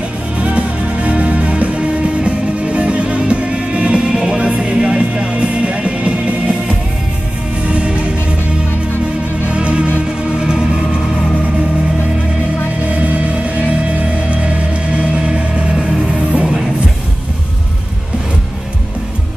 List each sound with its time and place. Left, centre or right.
0.4 s music: right; by 4.4 s centre
4.4 s music: right
9.5 s music: right
12.9 s music: right